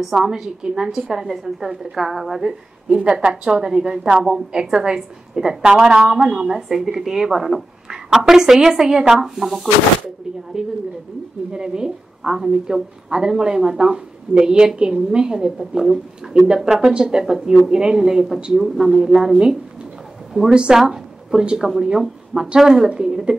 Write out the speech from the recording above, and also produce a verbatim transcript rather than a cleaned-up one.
சுவாமிஜிக்கு நன்றி கடனை செலுத்துவதற்காகவாது இந்த தற்சோதனைகள், தவம், எக்ஸசைஸ் இதை தவறாம நாம செய்துக்கிட்டே வரணும். அப்படி செய்ய செய்ய தான் நமக்குள்ள இருக்கக்கூடிய அறிவுங்கிறது நிகரவே ஆரம்பிக்கும். அதன் மூலயமா தான் இந்த இயற்கை உண்மைகளை பற்றியும் இந்த பிரபஞ்சத்தை பற்றியும் இறைநிலையை பற்றியும் நம்ம எல்லாருமே முழுசா புரிஞ்சுக்க முடியும், மற்றவர்களுக்கு எடுத்து.